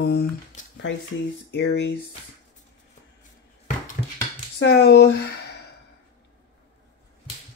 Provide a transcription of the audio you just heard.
Pisces, Aries. So